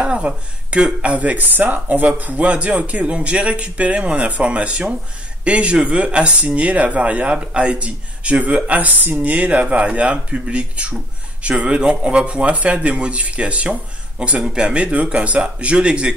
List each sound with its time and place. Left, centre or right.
0.0 s a man's voice: right